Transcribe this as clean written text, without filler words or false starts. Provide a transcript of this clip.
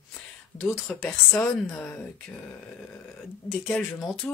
d'autres personnes desquelles je m'entoure.